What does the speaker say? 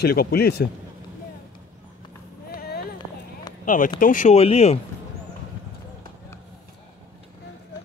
Ali com a polícia? Ah, vai ter até um show ali, ó.